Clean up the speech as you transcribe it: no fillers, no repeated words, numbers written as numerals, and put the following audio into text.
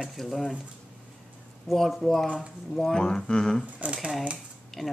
You learned. World War One. Mm-hmm. Okay. And.